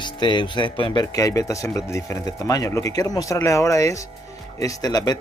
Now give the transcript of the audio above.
Ustedes pueden ver que hay betas hembras de diferentes tamaños. Lo que quiero mostrarles ahora es las betas.